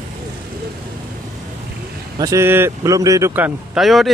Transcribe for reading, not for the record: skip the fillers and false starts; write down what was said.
Masih belum dihidupkan. Tayo di.